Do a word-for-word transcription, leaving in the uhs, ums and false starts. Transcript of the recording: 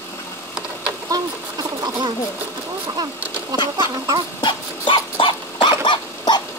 Kan aku buka macam mana? Aku buka lah. Bila aku buka, aku tahu.